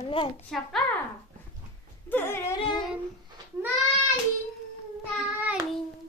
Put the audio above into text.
Şapka. Dırırın. Narin, narin.